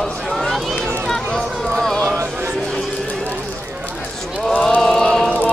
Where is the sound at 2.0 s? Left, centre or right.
Right.